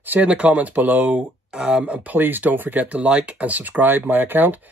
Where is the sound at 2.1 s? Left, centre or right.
Right.